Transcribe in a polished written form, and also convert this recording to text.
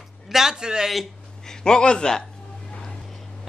Natalie! What was that?